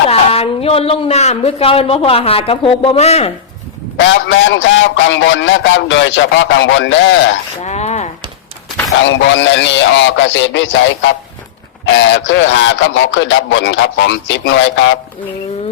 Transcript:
สร้างโยนลงน้ำคือเก่าแม่นบ่พ่อ 5 กับ 6 บ่มา ครับ แม่นครับ ข้างบนนะครับ โดยเฉพาะข้างบนเด้อ จ้า ข้างบนอันนี้ อ.เกษตรวิสัยครับ คือ 5 กับ 6 คือดับบนครับผม 10 หน่วยครับ